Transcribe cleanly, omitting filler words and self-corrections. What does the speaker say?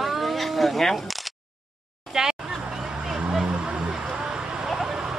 งาม ใจ